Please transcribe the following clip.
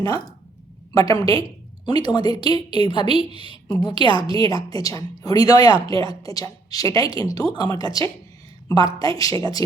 না, বাটম ডেক, উনি তোমাদেরকে এইভাবেই বুকে আগলিয়ে রাখতে চান, হৃদয়ে আগলে রাখতে চান। সেটাই কিন্তু আমার কাছে বার্তায় এসে গেছে।